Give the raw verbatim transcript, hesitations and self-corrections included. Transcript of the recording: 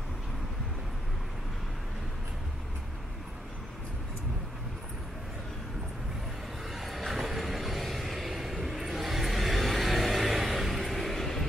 (no speech)